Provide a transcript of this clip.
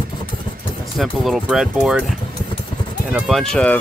A simple little breadboard and a bunch of